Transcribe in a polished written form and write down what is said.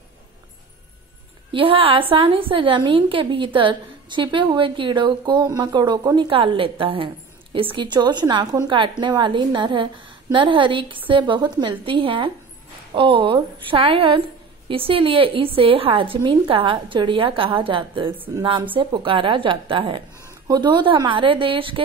यह आसानी से जमीन के भीतर छिपे हुए कीड़ों को, मकोड़ों को निकाल लेता है। इसकी चोंच नाखून काटने वाली नरहरी से बहुत मिलती है और शायद इसीलिए इसे हाजमीन का चिड़िया कहा जाता, नाम से पुकारा जाता है। हुदहुद हमारे देश के।